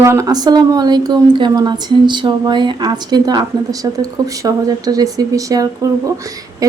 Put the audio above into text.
আসসালামু আলাইকুম, কেমন আছেন সবাই? আজ কিন্তু আপনাদের সাথে খুব সহজ একটা রেসিপি শেয়ার করব।